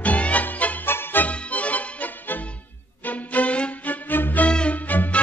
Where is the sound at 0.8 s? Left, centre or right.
Left.